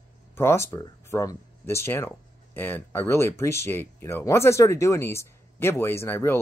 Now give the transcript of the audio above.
prosper from this channel. And I really appreciate, you know, once I started doing these giveaways and I realized